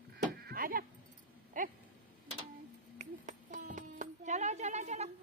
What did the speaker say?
आजा। ए। चलो, चलो, चलो।